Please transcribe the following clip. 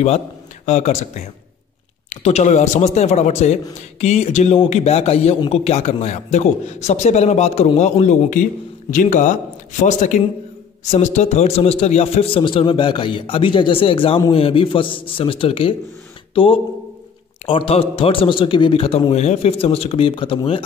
बात कर सकते हैं। तो चलो यार समझते हैं फटाफट से कि जिन लोगों की बैक I है उनको क्या करना है। देखो सबसे पहले मैं बात करूंगा उन लोगों की जिनका first, second semester, third semester या फिफ्थ सेमेस्टर में बैक I है। अभी जैसे एग्जाम हुए हैं अभी फर्स्ट सेमेस्टर के तो, और थर्ड सेमेस्टर के भी अभी ख़त्म हुए हैं, फिफ्थ सेमेस्टर के भी ख़त्म हुए हैं।